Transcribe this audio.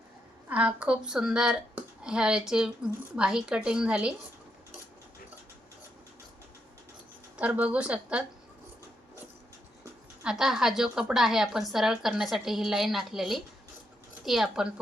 खूप सुंदर ह्या याची बाही कटिंग झाली. तर बघू शकतात, आता हा जो कपडा आहे आपण सरळ करण्यासाठी ही लाईन आखलेली ती आपण.